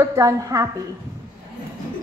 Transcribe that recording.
Looked unhappy.